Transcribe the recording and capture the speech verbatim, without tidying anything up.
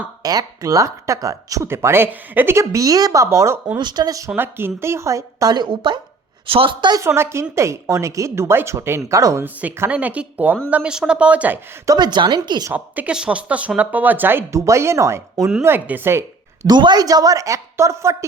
এক লাখ টাকা ছুঁতে পারে। এদিকে বিয়ে বা বড় অনুষ্ঠানে সোনা কিনতেই হয়, তাহলে উপায়? সস্তায় সোনা কিনতেই অনেকেই দুবাই ছোটেন, কারণ সেখানে নাকি কম দামে সোনা পাওয়া যায়। তবে জানেন কি, সব থেকে সস্তা সোনা পাওয়া যায় দুবাইয়ে নয়, অন্য এক দেশে। দুবাই যাওয়ার একতরফা।